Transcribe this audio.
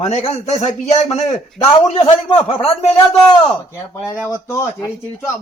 મને કાન તે સપી જાય, મને ડાઉન જો શરીરમાં ફફડાટ મેલ્યો તો. ઘેર પડ્યા રહ્યા હોત તો ચીડી ચીડી ચો.